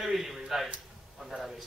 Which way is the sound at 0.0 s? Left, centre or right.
Centre.